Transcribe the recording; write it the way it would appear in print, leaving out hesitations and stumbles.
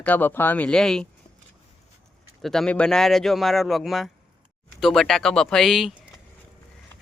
બફાવા મિલે હી. તો તમે બનાવ્યા રહેજો અમારા બ્લોગમાં. તો બટાકા બફાઈ.